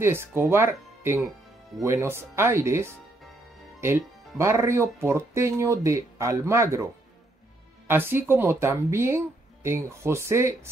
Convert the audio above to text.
De Escobar en Buenos Aires, el barrio porteño de Almagro, así como también en José